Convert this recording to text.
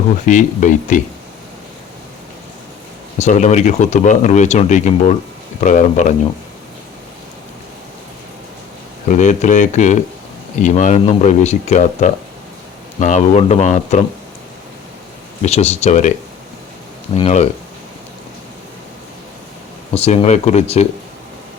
ഫി ബൈത്തി. നബി ഒരിക്കൽ ഖുതുബ നിർവഹിച്ചുകൊണ്ടിരിക്കുമ്പോൾ ഇപ്രകാരം പറഞ്ഞു: ഹൃദയത്തിലേക്ക് ഈമാനൊന്നും പ്രവേശിക്കാത്ത, നാവ് കൊണ്ട് മാത്രം വിശ്വസിച്ചവരെ, നിങ്ങൾ മുസ്ലിങ്ങളെക്കുറിച്ച്